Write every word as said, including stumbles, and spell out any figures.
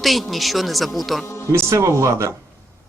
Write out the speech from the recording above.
Ніщо не забуто. Місцева влада.